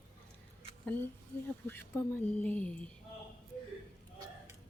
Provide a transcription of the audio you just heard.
നല്ല പുഷ്പമല്ലേ.